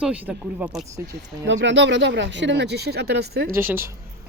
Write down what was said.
Co się tak kurwa patrzycie, cwaniaczki? Dobra. 7 na 10, a teraz ty? 10.